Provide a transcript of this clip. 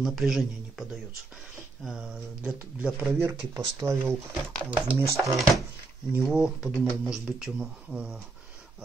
Напряжение не подается. Для проверки поставил вместо него, подумал, может быть, он.